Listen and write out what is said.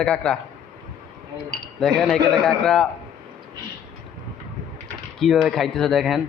কাঁকড়া দেখেন, এখানে কাঁকড়া কিভাবে খাইতেছে দেখেন।